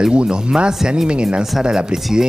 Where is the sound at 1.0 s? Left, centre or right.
Right.